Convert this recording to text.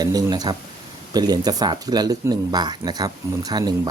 ญหนึ่งนะครับ เป็นเหรียญกระสาบที่ระลึก 1 บาทนะครับ มูลค่า 1 บาท